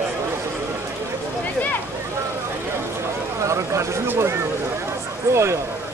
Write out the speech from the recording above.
Karın kardeşi mi konuşuyor? Yok yok.